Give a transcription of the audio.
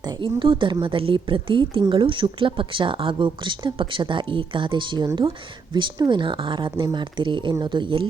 ಹಿಂದೂ ಧರ್ಮದಲ್ಲಿ ಪ್ರತಿ ತಿಂಗಳು ಶುಕ್ಲ ಪಕ್ಷ ಹಾಗೂ ಕೃಷ್ಣ ಪಕ್ಷದ ಏಕಾದಶಿಯೊಂದು ವಿಷ್ಣುವಿನ ಆರಾಧನೆ ಮಾಡ್ತೀರಿ ಎನ್ನೋದು.